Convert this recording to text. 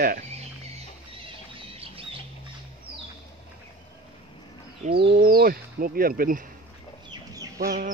โอ้ย นกเอี้ยงเป็น ป๊า